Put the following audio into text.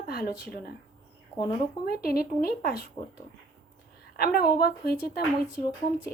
ভালো ছিল না, কোনো রকমে টেনে টুনেই পাশ করতো। আমরা অবাক হয়ে যেতাম ওই রকম।